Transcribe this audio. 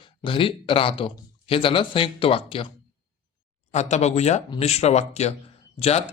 घरी राहतो. हे झालं संयुक्त वाक्य. आता बघूया मिश्र वाक्य, ज्यात.